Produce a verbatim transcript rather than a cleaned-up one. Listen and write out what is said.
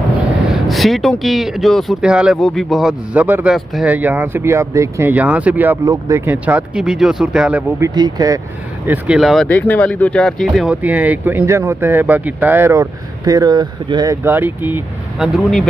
सीटों की जो सूरत हाल है वो भी बहुत ज़बरदस्त है। यहाँ से भी आप देखें, यहाँ से भी आप लोग देखें, छत की भी जो सूरत हाल है वो भी ठीक है। इसके अलावा देखने वाली दो चार चीज़ें होती हैं, एक तो इंजन होता है, बाकी टायर और फिर जो है गाड़ी की अंदरूनी।